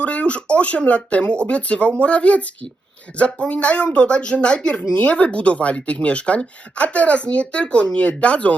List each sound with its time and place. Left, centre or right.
0.0 s speech: left